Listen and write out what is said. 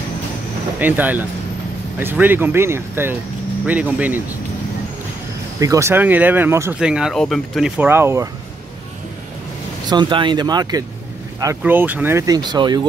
In Thailand. It's really convenient, really convenient. Because 7-Eleven, most of them are open 24 hours. Sometimes in the market are closed and everything, so you